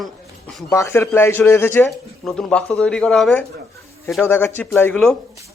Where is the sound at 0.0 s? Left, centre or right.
Centre.